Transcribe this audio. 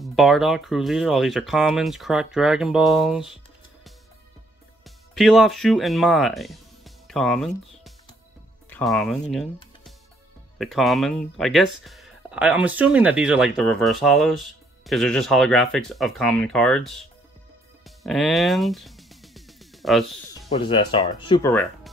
Bardock, Crew Leader. All these are commons. Cracked Dragon Balls. Pilaf, Shoot, and Mai. Commons. Common again. The common. I guess, I'm assuming that these are like the reverse holos, because they're just holographics of common cards. And what is SR? Super rare.